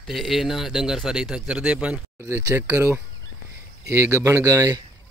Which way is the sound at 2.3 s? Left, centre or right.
Right.